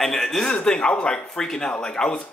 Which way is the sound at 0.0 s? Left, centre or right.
Centre.